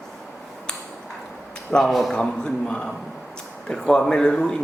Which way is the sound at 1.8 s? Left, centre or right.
Centre.